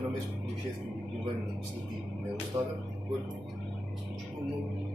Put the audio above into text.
На местопроизшествие обикновено следи не оставя, което изключително.